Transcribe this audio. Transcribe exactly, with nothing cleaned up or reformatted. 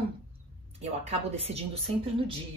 Eu acabo decidindo sempre no dia.